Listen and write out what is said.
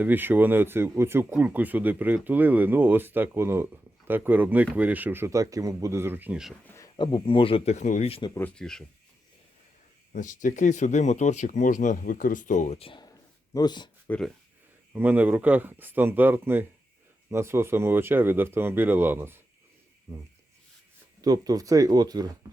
Навіщо вони оцю кульку сюди притулили? Ну, ось так воно, так виробник вирішив, що так йому буде зручніше. Або, може, технологічно простіше. Значить, який сюди моторчик можна використовувати? Ну, ось у мене в руках стандартний насос омивача від автомобіля Lanos. Тобто в цей отвір.